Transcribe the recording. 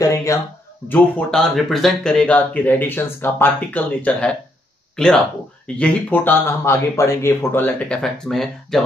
करेंगे हम, जो फोटॉन रिप्रेजेंट करेगा कि रेडिएशंस का पार्टिकल नेचर है। क्लियर आपको? यही फोटॉन हम आगे पढ़ेंगे फोटोइलेक्ट्रिक इफेक्ट्स में, जब।